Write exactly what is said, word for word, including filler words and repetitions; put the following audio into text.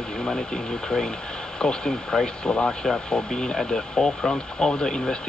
Humanity in Ukraine. Kostin praised Slovakia for being at the forefront of the investigation.